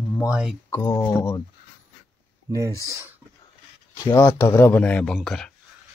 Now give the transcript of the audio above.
My goodness, क्या तगड़ा बनाया बंकर।